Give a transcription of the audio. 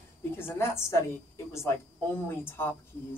Because in that study, it was like only top keys.